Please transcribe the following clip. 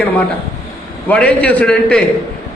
అనమాట. వాడేం చేశాడంటే